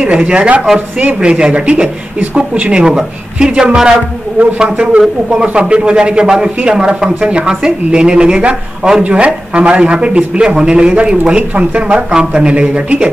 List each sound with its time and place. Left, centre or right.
0.0 s a man's voice: right
0.7 s speech: right
1.2 s a man's voice: right